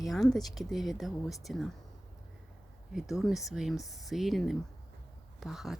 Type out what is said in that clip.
Трояндочки Девіда Остіна відомі своїм сильним, багатим.